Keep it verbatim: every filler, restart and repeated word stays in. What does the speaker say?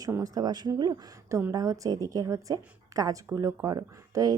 সমস্ত বাসনগুলো, তোমরা হচ্ছে এদিকে হচ্ছে কাজগুলো করো। তো এই।